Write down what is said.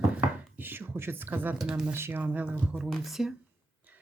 Що хочуть сказати нам наші ангели-охоронці?